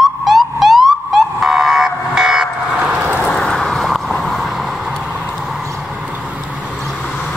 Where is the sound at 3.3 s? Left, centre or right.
Centre.